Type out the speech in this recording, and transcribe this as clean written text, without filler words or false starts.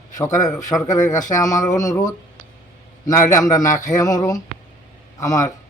সরকারের কাছে আমার অনুরোধ, না হলে আমরা না খাইয়া মরুম। আমার।